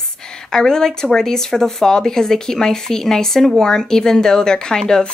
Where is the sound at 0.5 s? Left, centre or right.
Centre.